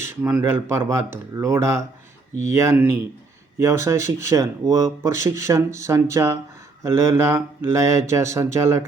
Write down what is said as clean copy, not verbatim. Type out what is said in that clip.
मंडल प्रभात लोढा यांनी व्यवसाय शिक्षण व प्रशिक्षण संचालनालयाच्या संचालक.